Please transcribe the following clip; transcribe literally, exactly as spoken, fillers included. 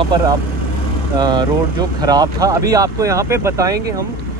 पर आप रोड जो ख़राब था, अभी आपको यहाँ पे बताएंगे हम।